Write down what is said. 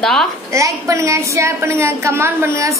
Like பண்ணுங்க, share பண்ணுங்க, comment பண்ணுங்க.